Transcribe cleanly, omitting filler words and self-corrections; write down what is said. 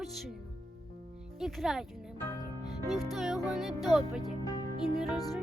Почину. І краю немає, ніхто його не добає і не розруйнує.